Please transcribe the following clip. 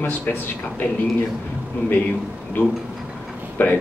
Uma espécie de capelinha no meio do prédio.